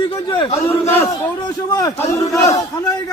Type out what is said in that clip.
পৌরসভায়।